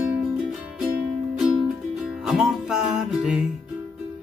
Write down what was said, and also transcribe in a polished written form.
I'm on fire today.